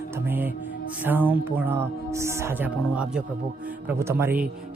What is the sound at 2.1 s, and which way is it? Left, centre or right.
Speech, centre.